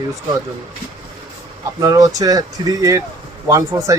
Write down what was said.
Use করার জন্য। আপনার হচ্ছে 3814 সাইজ।